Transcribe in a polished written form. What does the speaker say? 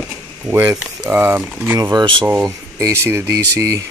with universal AC to DC.